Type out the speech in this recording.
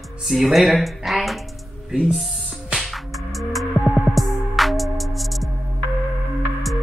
See you later. Bye. Peace.